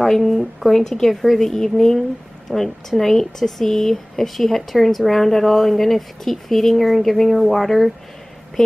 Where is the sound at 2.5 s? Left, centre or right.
Right.